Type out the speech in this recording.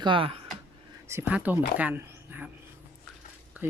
ก็ 15 ตัวเหมือนกันนะครับ